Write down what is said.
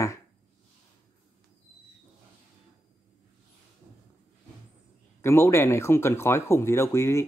Cái mẫu đèn này không cần khói khủng gì đâu quý vị.